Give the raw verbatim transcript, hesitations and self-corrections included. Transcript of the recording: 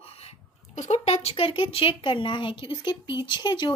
उसको टच करके चेक करना है कि उसके पीछे जो।